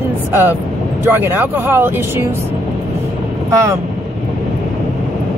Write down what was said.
Of drug and alcohol issues.